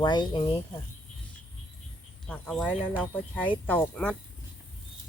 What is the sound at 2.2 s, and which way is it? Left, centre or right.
Speech, centre.